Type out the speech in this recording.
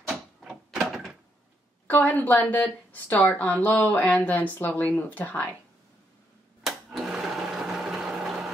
Go ahead and blend it. Start on low and then slowly move to high.